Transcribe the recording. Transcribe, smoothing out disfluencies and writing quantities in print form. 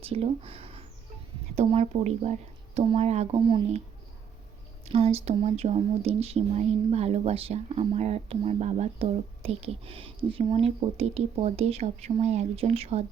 ছিল তোমার পরিবার। তোমার আগমনে আজ তোমার জন্মদিন, সীমাহীন ভালোবাসা আমার আর তোমার বাবার তরফ থেকে। জীবনের প্রতিটি পদে সবসময় একজন সৎ।